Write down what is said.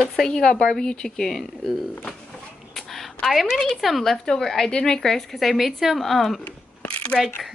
Looks like you got barbecue chicken. Ooh. I am gonna eat some leftover. I did make rice because I made some red.